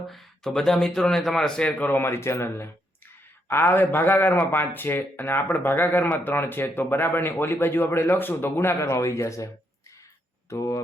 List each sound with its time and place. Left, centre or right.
0.0 s speech: centre
2.0 s speech: left
10.5 s speech: left